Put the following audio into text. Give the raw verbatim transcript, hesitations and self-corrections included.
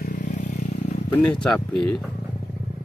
Benih cabai.